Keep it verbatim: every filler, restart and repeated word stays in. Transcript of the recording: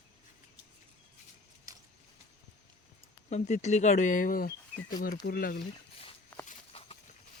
पण तिथली काढूया. हे बघा, इथं भरपूर लागले.